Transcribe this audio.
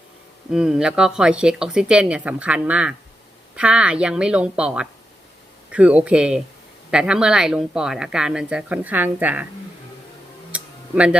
แล้วก็คอยเช็คออกซิเจนเนี่ยสำคัญมาก ถ้ายังไม่ลงปอด คือโอเค แต่ถ้าเมื่อไหร่ลงปอดอาการมันจะค่อนข้างจะ มันจะ